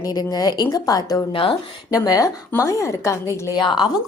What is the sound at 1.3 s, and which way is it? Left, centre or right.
Speech, left.